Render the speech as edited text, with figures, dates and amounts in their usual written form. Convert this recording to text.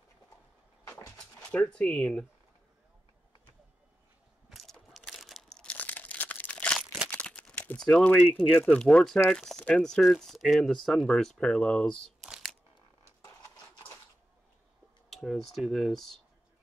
13. It's the only way you can get the Vortex inserts and the Sunburst parallels. Let's do this.